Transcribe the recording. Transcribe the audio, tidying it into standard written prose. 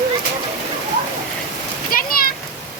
Janya.